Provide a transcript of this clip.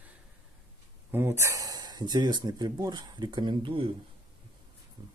Вот. Интересный прибор, рекомендую.